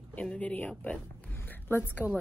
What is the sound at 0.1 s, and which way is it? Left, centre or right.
Speech, centre.